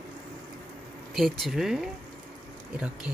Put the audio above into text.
대추를 이렇게.